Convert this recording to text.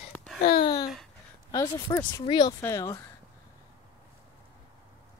That was the first real fail.